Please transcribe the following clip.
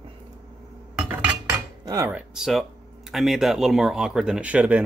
All right, so I made that a little more awkward than it should have been.